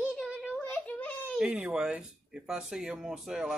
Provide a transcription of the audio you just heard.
Anyways, if I see them on sale,